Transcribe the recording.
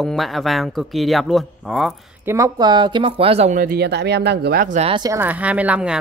Mạ vàng cực kỳ đẹp luôn. Đó, cái móc khóa rồng này thì hiện tại em đang gửi bác giá sẽ là 25.000.